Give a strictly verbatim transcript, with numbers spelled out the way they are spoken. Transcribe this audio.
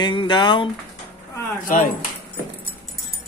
Down. Side.